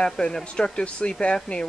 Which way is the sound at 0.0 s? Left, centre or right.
Centre.